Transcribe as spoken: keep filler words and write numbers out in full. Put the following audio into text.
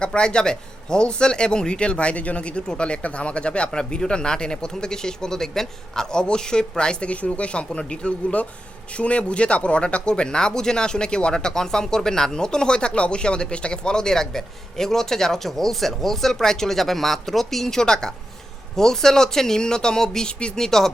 Price যাবে। Wholesale এবং retail ভাইদের জন্য কিন্তু টোটালি একটা ধামাকা যাবে। আপনারা ভিডিওটা না টেনে প্রথম থেকে শেষ পর্যন্ত দেখবেন, আর অবশ্যই প্রাইস থেকে শুরু করে সম্পূর্ণ ডিটেলগুলো শুনে বুঝে তারপর অর্ডারটা করবেন। না বুঝে না শুনে কেউ অর্ডারটা কনফার্ম করবেন না। আর নতুন হয়ে থাকলে অবশ্যই আমাদের পেজটাকে ফলো দিয়ে রাখবেন। এগুলো হচ্ছে যারা হচ্ছে wholesale, wholesale price চলে যাবে মাত্র তিনশো টাকা। হোলসেল হচ্ছে নিম্নতম বিশ পিস নিতে হবে।